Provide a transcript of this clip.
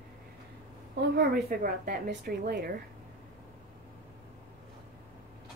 We'll probably figure out that mystery later.